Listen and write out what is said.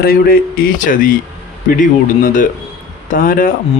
താരയുടെ ഈ ചതി പിടികൂടുന്നത്. താര.